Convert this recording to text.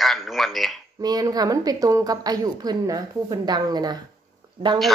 อั้นงวดนี้ แม่นค่ะ มันไปตรงกับอายุเพิ่นนะ ผู้เพิ่นดังอะนะ ดัง